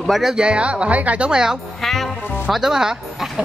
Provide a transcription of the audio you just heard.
Bà đem về hả? Bà thấy ai trốn đây không? Không. Hỏi trốn hả?